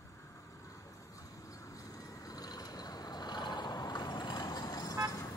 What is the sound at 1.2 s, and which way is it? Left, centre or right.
Vehicle, left.